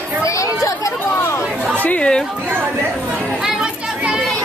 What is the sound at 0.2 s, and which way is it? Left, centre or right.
Chatter, left.